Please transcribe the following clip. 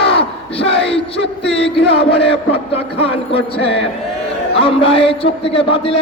সেই চুক্তি ঘৃণাভরে প্রত্যাখ্যান করছে। আমরা এই চুক্তিকে বাতিলের।